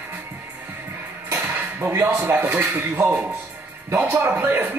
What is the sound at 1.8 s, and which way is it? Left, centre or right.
Speech, right.